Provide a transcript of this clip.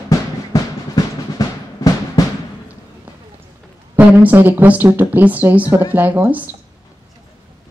Parents, I request you to please raise for the flag hoist.